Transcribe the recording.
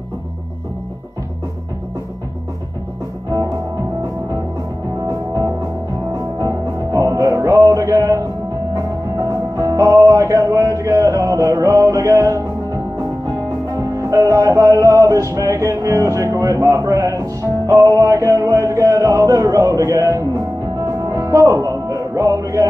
On the road again. Oh, I can't wait to get on the road again. The life I love is making music with my friends. Oh, I can't wait to get on the road again. Oh, on the road again.